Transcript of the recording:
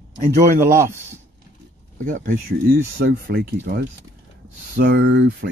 Enjoying the laughs. Look at that pastry. It is so flaky, guys. So flaky.